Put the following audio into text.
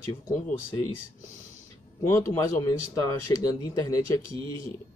Com vocês quanto mais ou menos está chegando de internet aqui.